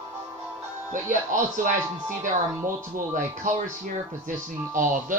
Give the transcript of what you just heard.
But yeah, also as you can see, there are multiple like colors here, positioning all of